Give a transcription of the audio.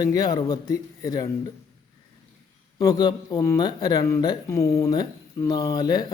സംഖ്യ 62. നമുക്ക് 1 2 3 4.